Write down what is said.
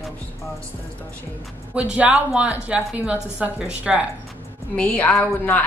Studs don't shave. Would y'all want y'all female to suck your strap? Me, I would not.